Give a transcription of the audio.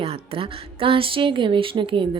യാത്ര കാർഷിക ഗവേഷണ കേന്ദ്ര.